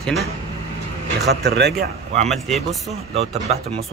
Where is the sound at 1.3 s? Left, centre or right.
Right.